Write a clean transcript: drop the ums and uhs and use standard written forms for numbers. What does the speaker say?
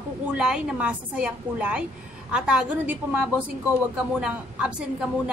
Kukulay na masasayang kulay. At ganoon din po mga bossing ko, wag ka munang absent ka muna.